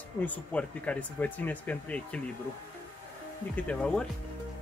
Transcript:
Un suport pe care să vă țineți pentru echilibru. De câteva ori.